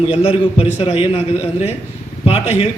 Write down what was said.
ಎಲ್ಲರಿಗೂ ಪರಿಸರ ಏನಾಗಿದೆ ಅಂದರೆ ಪಾಠ.